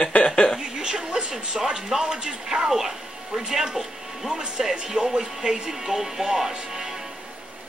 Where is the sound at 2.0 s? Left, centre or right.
Right.